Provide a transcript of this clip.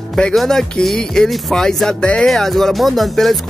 Pegando aqui, ele faz a R$ 10. Agora mandando pela